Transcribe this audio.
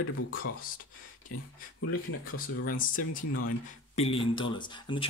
Incredible cost. Okay, we're looking at costs of around $79 billion, and the